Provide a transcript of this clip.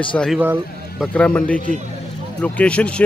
साहिवाल बकरा मंडी की लोकेशन।